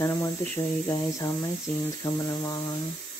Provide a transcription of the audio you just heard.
I wanted to show you guys how my scene's coming along.